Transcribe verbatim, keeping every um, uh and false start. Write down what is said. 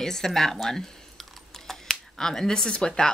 Is the matte one. Um, and this is what that